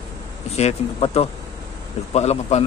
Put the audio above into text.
I-setting ko pa to. Hindi ko pa alam kung paano.